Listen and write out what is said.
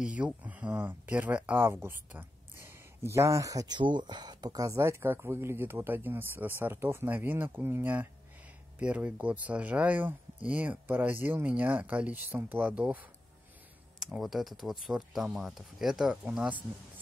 1 августа. Я хочу показать, как выглядит вот один из сортов новинок у меня. Первый год сажаю, и поразил меня количеством плодов вот этот вот сорт томатов. Это у нас